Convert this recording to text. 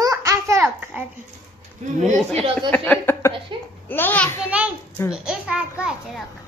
ऐसे रख, ऐसे। ऐसे रख, ऐसे, ऐसे। नहीं, ऐसे नहीं, इस हाथ को ऐसे रख।